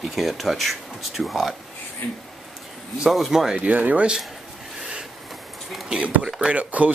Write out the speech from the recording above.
He can't touch. It's too hot. So that was my idea anyways. You can put it right up close.